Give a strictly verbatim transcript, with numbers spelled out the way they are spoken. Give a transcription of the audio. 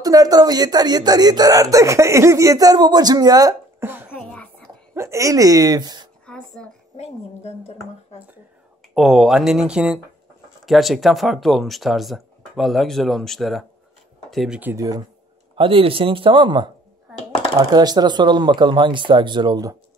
Her tarafı yeter yeter yeter artık. Elif yeter babacım ya. Elif. Hazır. Benim dondurma hazır. Oo, anneninkinin gerçekten farklı olmuş tarzı. Vallahi güzel olmuş Lera. Tebrik ediyorum. Hadi Elif, seninki tamam mı? Hayır. Arkadaşlara soralım bakalım hangisi daha güzel oldu.